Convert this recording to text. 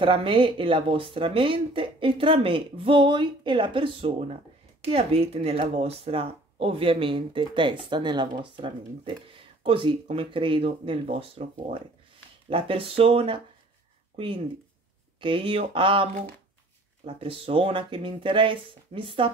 Tra me e la vostra mente e tra me, voi e la persona che avete nella vostra, ovviamente, testa, nella vostra mente, così come credo nel vostro cuore. La persona, quindi, che io amo, la persona che mi interessa, mi sta